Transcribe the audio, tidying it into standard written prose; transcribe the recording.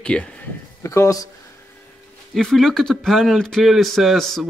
Because if we look at the panel, it clearly says